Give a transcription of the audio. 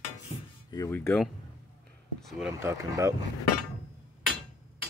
Here we go. This is what I'm talking about.